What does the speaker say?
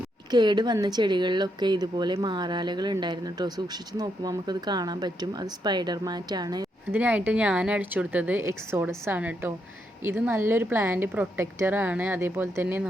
കേട് വന്ന ചെടികളിലൊക്കെ ഇതുപോലെ മാറാലകൾ ഉണ്ടായിരുന്നു കേട്ടോ. സൂക്ഷിച്ച് നോക്കുമ്പോൾ നമുക്കത് കാണാൻ പറ്റും. അത് സ്പൈഡർ മാറ്റാണ്. അതിനായിട്ട് ഞാൻ അടിച്ചു കൊടുത്തത് എക്സോഡസ് ആണ് കേട്ടോ. ഇത് നല്ലൊരു പ്ലാന്റ് പ്രൊട്ടക്ടറാണ്. അതേപോലെ തന്നെ.